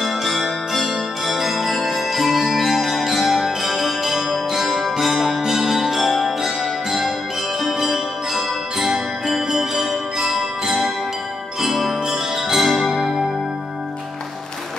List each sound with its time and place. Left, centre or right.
0.0 s music: centre
11.6 s jingle bell: centre
12.5 s music: centre